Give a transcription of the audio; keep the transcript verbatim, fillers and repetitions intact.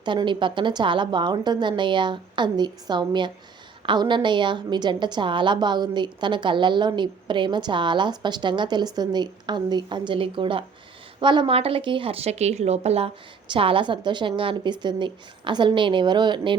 తను నీ పక్కన చాలా బాగుంటుంది అన్నయ్య అంది సౌమ్య. అవునన్నయ్య, మీ జంట చాలా బాగుంది. తన కళ్ళల్లో నీ ప్రేమ చాలా స్పష్టంగా తెలుస్తుంది అంది అంజలి కూడా. వాళ్ళ మాటలకి హర్షకి లోపల చాలా సంతోషంగా అనిపిస్తుంది. అసలు నేనెవరో నేను.